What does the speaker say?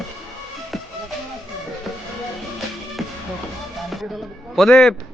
প্রদীপ।